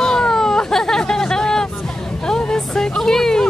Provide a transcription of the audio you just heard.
Oh, that's so cute.